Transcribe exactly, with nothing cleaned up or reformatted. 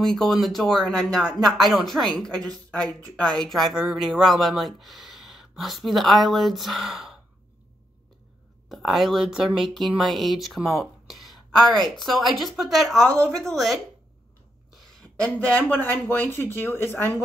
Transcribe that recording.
We go in the door and I'm not, not, I don't drink. I just, I, I drive everybody around, but I'm like, must be the eyelids. The eyelids are making my age come out. All right, so I just put that all over the lid. And then what I'm going to do is I'm